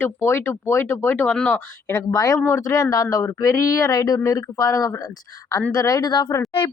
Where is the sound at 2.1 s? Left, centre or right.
Left.